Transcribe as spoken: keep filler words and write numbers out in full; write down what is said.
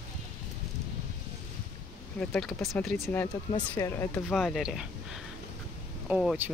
Вы только посмотрите на эту атмосферу. Это Валери. Очень.